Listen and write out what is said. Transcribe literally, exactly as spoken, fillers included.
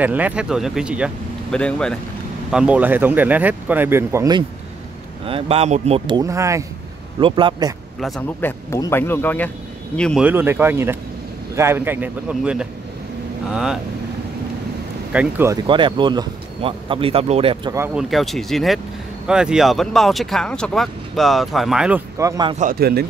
Đèn led hết rồi nha quý chị nhé. Bên đây cũng vậy này, toàn bộ là hệ thống đèn led hết. Con này biển Quảng Ninh. Đấy, ba một một bốn hai, lốp láp đẹp, la răng lốp đẹp, bốn bánh luôn các bác nhé. Như mới luôn đây các anh nhìn này. Gai bên cạnh này vẫn còn nguyên đây. Đấy. Cánh cửa thì quá đẹp luôn rồi, đúng không ạ? Tắp ly tắp lô đẹp cho các bác luôn, keo chỉ zin hết. Con này thì vẫn bao check hãng cho các bác uh, thoải mái luôn. Các bác mang thợ thuyền đến.